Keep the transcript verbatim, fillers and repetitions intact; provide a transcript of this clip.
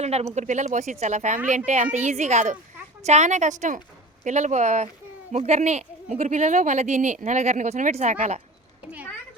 ఉన్నారు. ముగ్గురు పిల్లలు పోషించాల. ఫ్యామిలీ అంటే అంత ఈజీ కాదు, చాలా కష్టం. పిల్లలు పో- ముగ్గురిని, ముగ్గురు పిల్లలు, మళ్ళీ దీన్ని నలుగురిని కూర్చొని పెట్టి సాకాల.